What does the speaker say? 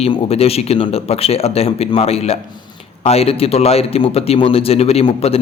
ഉപദേശിക്കുന്നുണ്ട്. പക്ഷേ അദ്ദേഹം പിന്മാറിയില്ല. 1933 ജനുവരി 30-ന്.